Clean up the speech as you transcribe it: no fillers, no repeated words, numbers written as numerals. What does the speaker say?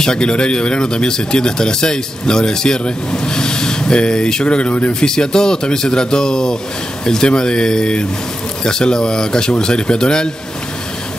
Ya que el horario de verano también se extiende hasta las 6, la hora de cierre. Y yo creo que nos beneficia a todos. También se trató el tema de hacer la calle Buenos Aires peatonal.